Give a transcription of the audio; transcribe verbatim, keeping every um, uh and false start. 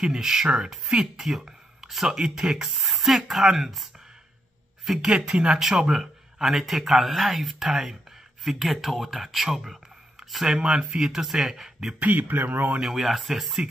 Skinny shirt fit you. So it takes seconds fi get in a trouble, and it take a lifetime fi get out of trouble. So a man feel to say the people around you we are say six.